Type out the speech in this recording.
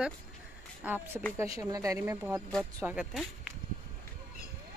आप सभी का शिमला डायरी में बहुत बहुत स्वागत है।